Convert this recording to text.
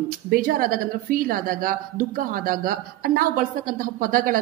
ಬೇಜಾರಾದಾಗ, ಅಂದರೆ ಫೀಲ್ ಆದಾಗ, ದುಃಖ ಆದಾಗ ನಾವು ಬಳಸ್ತಕ್ಕಂತಹ ಪದಗಳ.